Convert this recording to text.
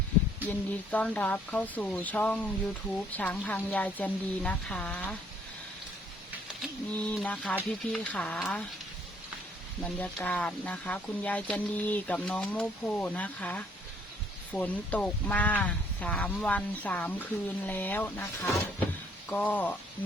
ยินดีต้อนรับเข้าสู่ช่อง YouTube ช้างพังยายจันดีนะคะ นี่นะคะพี่ๆขา บรรยากาศนะคะ คุณยายจันดีกับน้องโมโพนะคะ ฝนตกมา3 วัน 3 คืนแล้วนะคะ ก็